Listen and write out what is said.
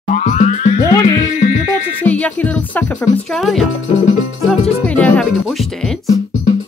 Warning, you're about to see a yucky little sucker from Australia. So I've just been out having a bush dance.